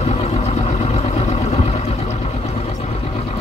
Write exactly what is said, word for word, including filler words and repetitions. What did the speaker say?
(no speech)